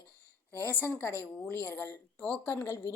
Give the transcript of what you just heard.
Ration கடை ஊழியர்கள் டோக்கன்கள்.